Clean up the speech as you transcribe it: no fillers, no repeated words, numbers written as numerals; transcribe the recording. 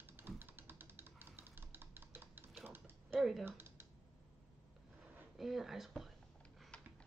Jump. There we go. And I just want.